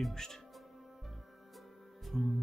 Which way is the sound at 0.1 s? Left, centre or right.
Centre.